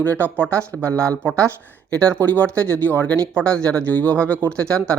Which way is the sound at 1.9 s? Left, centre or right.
Centre.